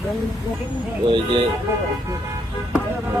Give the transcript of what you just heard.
তো এই যে।